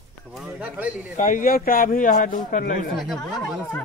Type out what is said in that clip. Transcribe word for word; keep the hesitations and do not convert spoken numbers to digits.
कहियो चाबी यहाँ दूसर ले।